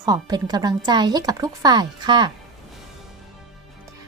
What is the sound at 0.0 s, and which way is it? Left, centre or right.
Speech, centre.